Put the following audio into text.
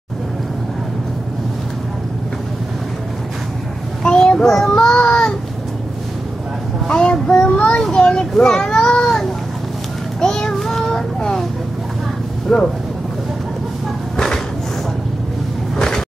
Tayo bumon. Tayo bumon, jelly planon. Tayo bumon eh. Hello.